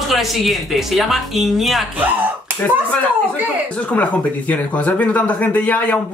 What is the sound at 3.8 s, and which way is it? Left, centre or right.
Speech, centre.